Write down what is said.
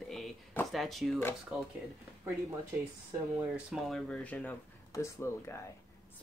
A statue of Skull Kid, pretty much a similar, smaller version of this little guy.